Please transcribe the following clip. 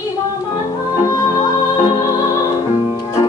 はまた。